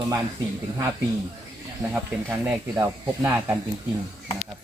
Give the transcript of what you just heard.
ประมาณ 4-5 ปี นะครับ เป็นครั้งแรกที่เราพบหน้ากันจริง ๆ นะครับ